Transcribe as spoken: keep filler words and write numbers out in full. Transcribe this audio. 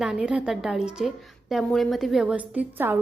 दाणे राहतात डाळीचे, त्यामुळे मग ते व्यवस्थित चाळून.